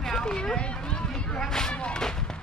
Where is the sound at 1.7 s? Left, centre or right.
Left.